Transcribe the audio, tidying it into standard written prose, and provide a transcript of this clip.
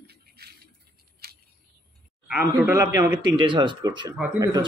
আম total আপনি আমাকে তিনটে সাজেস্ট করছেন। হ্যাঁ, তিনটে। একটা।